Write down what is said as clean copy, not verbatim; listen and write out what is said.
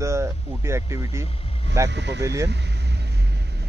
The Ooty activity, back to pavilion.